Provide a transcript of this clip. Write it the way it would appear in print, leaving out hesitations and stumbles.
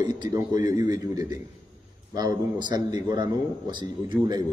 Itti ɗon ko yo iwu e juuɗe ɗen. Ɓaawo ɗun o salligorano wasi o juulay.